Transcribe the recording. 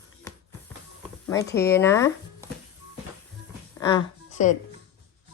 ไม่เทนะ อ่ะ เสร็จ